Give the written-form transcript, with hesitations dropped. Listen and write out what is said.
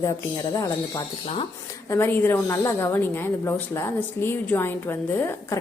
அப்படிங்கிறத அளந்து பார்த்துக்கலாம். அது மாதிரி இதில் ஒன்று நல்லா கவனிங்க, இந்த ப்ளவுஸில் அந்த ஸ்லீவ் ஜாயிண்ட் வந்து.